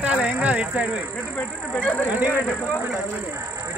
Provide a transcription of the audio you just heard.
ఏం కాదు, ఇటు సైడ్.